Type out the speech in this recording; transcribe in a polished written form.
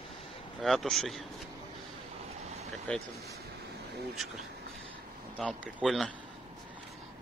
Ратушей. Какая-то улочка. Там прикольно.